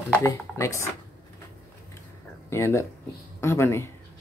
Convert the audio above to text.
Oke, next. Ini ada apa nih?